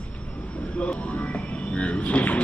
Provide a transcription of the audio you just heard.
네, 으스스.